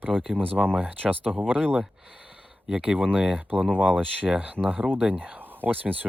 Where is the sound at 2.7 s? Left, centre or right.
Centre.